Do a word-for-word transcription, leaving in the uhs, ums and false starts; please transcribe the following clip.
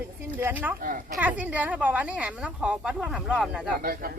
ถึงสิ้นเดือนเนาะ อ่าครับ ถ้าสิ้นเดือนเขาบอกว่านี่ไงมันต้องขอประท้วงหำรอบนะเจ้า ได้ครับ